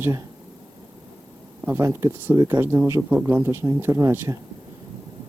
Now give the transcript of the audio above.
A wędkę to sobie każdy może pooglądać na internecie.